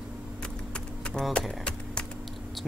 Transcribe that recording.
Okay. Let's